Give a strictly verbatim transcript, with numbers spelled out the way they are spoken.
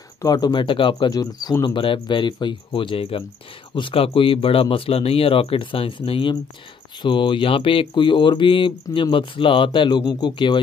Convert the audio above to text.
तो ऑटोमेटिक आपका जो फ़ोन नंबर है वेरीफाई हो जाएगा। उसका कोई बड़ा मसला नहीं है, रॉकेट साइंस नहीं है। सो यहाँ पे एक कोई और भी मसला आता है लोगों को के।